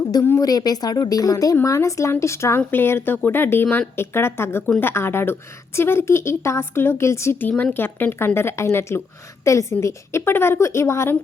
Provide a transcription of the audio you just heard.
దుమ్ము రేపేశాడు డీమాన్. అయితే మానస్ లాంటి స్ట్రాంగ్ ప్లేయర్తో కూడా డీమాన్ ఎక్కడా తగ్గకుండా ఆడాడు. చివరికి ఈ టాస్క్లో గెలిచి demon captain contender అయినట్లు తెలిసింది. ఇప్పటి వరకు ఈ వారం.